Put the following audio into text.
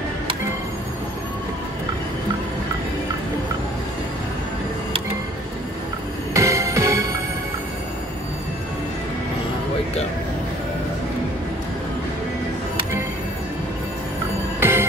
Wake up.